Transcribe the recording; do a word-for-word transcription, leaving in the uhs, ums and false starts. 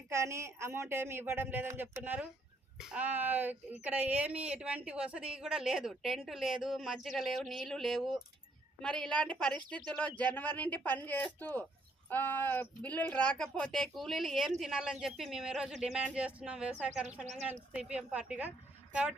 కానీ అమౌంట్ ఏమి ఇవ్వడం లేదని చెప్తున్నారు. ఆ, ఇక్కడ ఏమి ఎటువంటి వసతి కూడా లేదు, టెంట్ లేదు, మజ్జిగ లేవు, నీళ్లు లేవు. మరి ఇలాంటి పరిస్థితుల్లో జనవరి నుండి పని చేస్తూ ఆ, బిల్లులు రాకపోతే కూలీలు ఏం తినాలని చెప్పి మేము ఈరోజు డిమాండ్ చేస్తున్నాం వ్యవసాయ కార్మిక సంఘంగా, సిపిఎం పార్టీగా. కాబట్టి.